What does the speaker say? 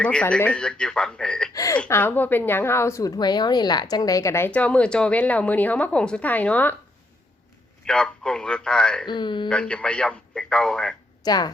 บ่ฝันเลย จังได๋จังสิฝันให้ อ้าว บ่เป็นหยัง เฮาเอาสูตรหวยเฮานี่ล่ะ จังใดก็ได้ จ่อมื้อจ่อเว็นแล้ว มื้อนี้เฮามาโค้งสุดท้ายเนาะ ครับ โค้งสุดท้าย ก็จะมาย้ำแต่เก่าฮะ จ้ะ